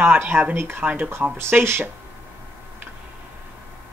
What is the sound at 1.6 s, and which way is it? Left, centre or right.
Speech, right.